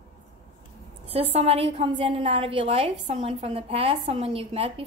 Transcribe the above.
This is somebody who comes in and out of your life, someone from the past, someone you've met before.